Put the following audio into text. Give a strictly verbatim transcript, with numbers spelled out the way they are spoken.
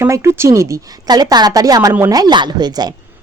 সময় একটু চিনি দিই, তাহলে তাড়াতাড়ি আমার মনে হয় লাল হয়ে যায়।